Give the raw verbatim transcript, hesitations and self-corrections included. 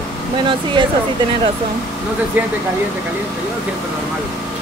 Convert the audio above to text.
Bueno, sí, eso sí tenés razón. No se siente caliente, caliente, yo lo siento normal.